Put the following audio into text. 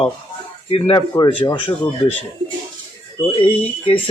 Kidnap করেছে অসৎ উদ্দেশ্যে। তো এই কেসে।